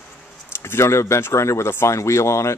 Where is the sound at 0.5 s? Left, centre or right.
Left.